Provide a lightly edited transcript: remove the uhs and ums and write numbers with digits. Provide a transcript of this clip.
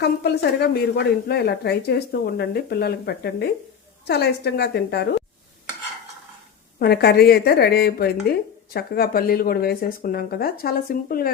కంపల్సరిగా మీరు కూడా ఇంట్లో ఇలా ట్రై చేస్తూ ఉండండి, పిల్లలకి పెట్టండి, చాలా ఇష్టంగా తింటారు. మన కర్రీ అయితే రెడీ అయిపోయింది. చక్కగా పల్లీలు కూడా వేసేసుకున్నాం కదా. చాలా సింపుల్గా.